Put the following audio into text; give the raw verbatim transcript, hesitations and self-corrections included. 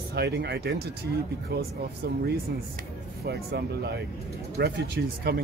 Hiding identity because of some reasons, for example, like refugees coming.